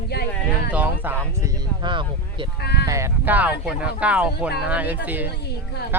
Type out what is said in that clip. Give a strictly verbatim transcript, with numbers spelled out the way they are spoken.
หนึ่งสองสามสี่ห้าหกเจ็ดแปดเก้าคนนะเก้าคนนะฮะ FC อีกค่ะ